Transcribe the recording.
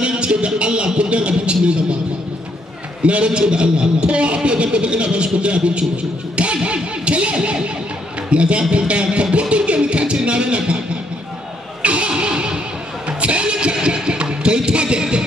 Rance da Allah, kuɗin abinci ne zan baka. Na rance da Allah, kowa abu ya zamba ina ba shi kuɗin abinci. Kai kele, ya za ka tsaya ka buɗe ni ka ce na raina ka? Tsaya ka yi target.